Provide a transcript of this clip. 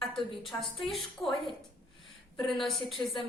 А тобі часто і шкодять, приносячи за.